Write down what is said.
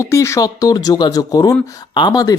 অতি সত্বর যোগাযোগ করুন আমাদের।